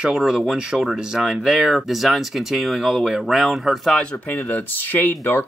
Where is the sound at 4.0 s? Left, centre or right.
Left.